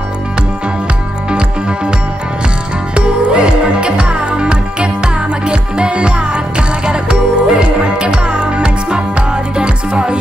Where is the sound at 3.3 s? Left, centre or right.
Right.